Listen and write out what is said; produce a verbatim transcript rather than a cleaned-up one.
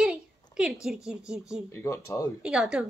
Kitty, kitty, kitty, kitty, kitty, kitty. You got toe. You got toe.